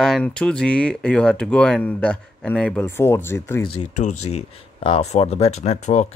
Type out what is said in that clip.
And 2G, you have to go and enable 4G, 3G, 2G for the better network.